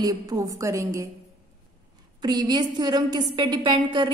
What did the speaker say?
Prove करेंगे। Previous theorem किस पे डिपेंड कर रही?